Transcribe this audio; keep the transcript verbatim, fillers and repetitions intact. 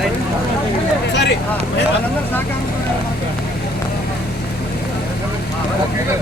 సరే.